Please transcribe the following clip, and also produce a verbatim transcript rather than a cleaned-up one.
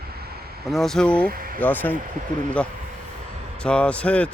안녕하세요. 야생 꿀꿀입니다. 자, 새해.